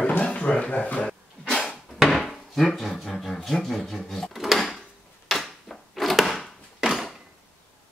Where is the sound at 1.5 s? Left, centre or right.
Centre.